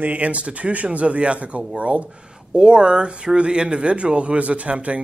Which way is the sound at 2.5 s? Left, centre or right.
Right.